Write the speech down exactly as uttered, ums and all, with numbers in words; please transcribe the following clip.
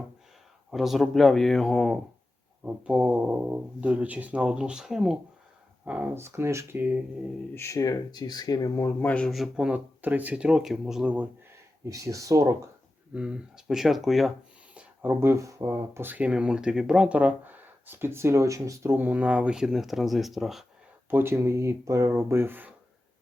Розробляв я його, по, дивлячись на одну схему з книжки. Ще цій схемі майже вже понад тридцять років, можливо, і всі сорок. Спочатку я робив по схемі мультивібратора з підсилювачем струму на вихідних транзисторах, потім її переробив.